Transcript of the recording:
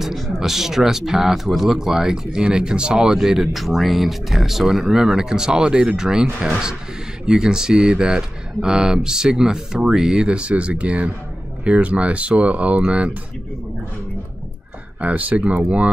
A stress path would look like in a consolidated drained test. So remember, in a consolidated drain test, you can see that sigma 3, this is again, here's my soil element. I have sigma 1.